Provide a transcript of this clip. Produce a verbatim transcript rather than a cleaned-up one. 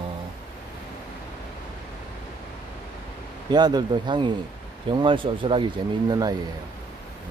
이 아들도 향이 정말 쏠쏠하게 재미있는 아이예요.